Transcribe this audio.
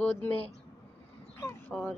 गोद में। और।